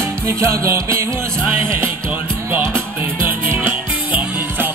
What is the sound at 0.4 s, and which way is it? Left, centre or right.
Music, right.